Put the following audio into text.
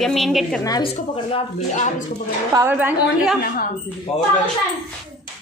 Main gate करना है, अब इसको पकड़ लो आप इसको पकड़ लो। पावर बैंक लिया? हाँ। Power bank.